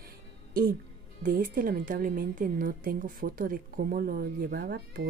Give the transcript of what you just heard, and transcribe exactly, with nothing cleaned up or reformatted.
Y de este lamentablemente no tengo foto de cómo lo llevaba.